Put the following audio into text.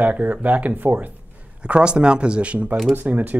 Stacker back and forth across the mount position by loosening the two